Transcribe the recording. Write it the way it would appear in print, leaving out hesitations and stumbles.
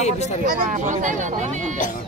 बिस्तारै।